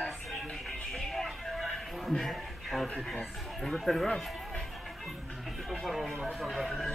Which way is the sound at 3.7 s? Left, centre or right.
Centre.